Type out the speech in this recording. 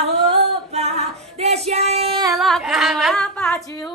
Roupa, deixa ela com a parte.